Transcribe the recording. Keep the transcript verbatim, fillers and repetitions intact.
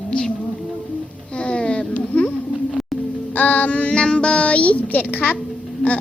เอ่อหึเอ่อ number ยี่สิบเจ็ด ครับ เอ่อ